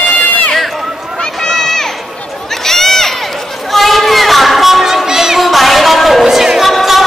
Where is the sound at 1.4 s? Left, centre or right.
Centre.